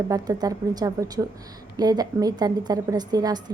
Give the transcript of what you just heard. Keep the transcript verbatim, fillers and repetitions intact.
భర్త తరపు నుంచి అవ్వచ్చు, లేదా మీ తండ్రి తరపున స్థిరాస్తులు.